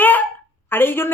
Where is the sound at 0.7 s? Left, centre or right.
Left.